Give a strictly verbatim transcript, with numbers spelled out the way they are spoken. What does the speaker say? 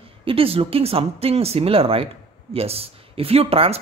It is looking something similar, right? Yes. If you transpose